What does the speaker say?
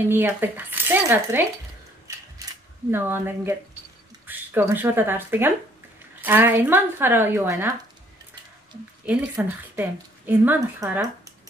Миний явдаг дасгалын газрын нөгөө нэг ингээд уншуулад авдаг юм. А энэ маань болохоор юу байна? Энэ нэг сонирхолтой юм. Энэ маань болохоор.